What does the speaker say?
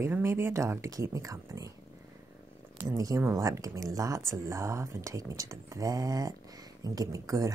Even maybe a dog to keep me company. And the human will have to give me lots of love and take me to the vet and give me good